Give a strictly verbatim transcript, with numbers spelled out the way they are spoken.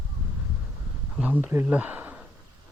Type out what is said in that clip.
আলহামদুলিল্লাহ।